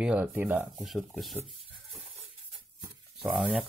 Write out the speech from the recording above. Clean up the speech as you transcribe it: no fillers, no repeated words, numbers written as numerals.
Tidak kusut-kusut. Soalnya.